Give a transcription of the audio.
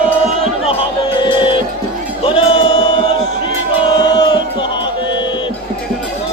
মহাদেব, বলো শিব মহাদেব।